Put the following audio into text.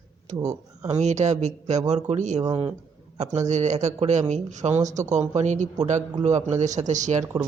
তো আমি এটা ব্যবহার করি এবং আপনাদের এক এক করে আমি সমস্ত কোম্পানিরই প্রোডাক্টগুলো আপনাদের সাথে শেয়ার করব।